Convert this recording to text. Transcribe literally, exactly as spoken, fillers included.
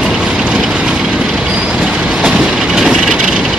(no speech)